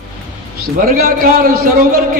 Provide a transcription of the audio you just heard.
वर्गाकार सरोवर के।